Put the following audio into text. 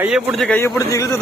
கையை பிடிச்சி இழுத்து.